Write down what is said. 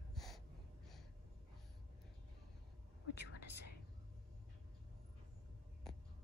What you want to say?